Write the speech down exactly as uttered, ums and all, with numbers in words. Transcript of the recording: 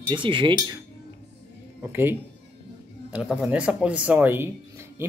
Desse jeito, ok? Ela tava nessa posição aí.